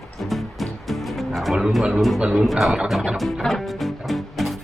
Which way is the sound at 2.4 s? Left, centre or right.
Centre.